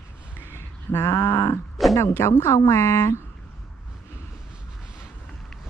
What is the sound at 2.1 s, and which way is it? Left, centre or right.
A woman's voice, left.